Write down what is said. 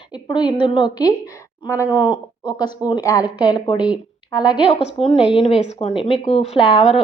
ఇప్పుడు ఇందులోకి మనము ఒక స్పూన్ యాలక్కాయల పొడి, అలాగే ఒక స్పూన్ నెయ్యిని వేసుకోండి. మీకు ఫ్లేవర్.